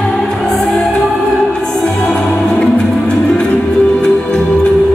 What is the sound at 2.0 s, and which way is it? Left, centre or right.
Music, centre.